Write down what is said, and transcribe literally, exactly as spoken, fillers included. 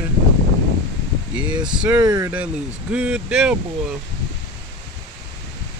Yes, sir. That looks good there, boy.